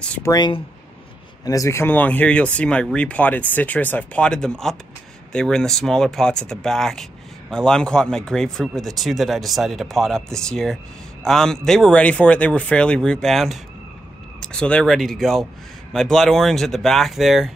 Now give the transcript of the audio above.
Spring. And as we come along here, you'll see my repotted citrus. I've potted them up. They were in the smaller pots at the back. My limequat and my grapefruit were the two that I decided to pot up this year. They were ready for it. They were fairly root bound, so they're ready to go. My blood orange at the back there.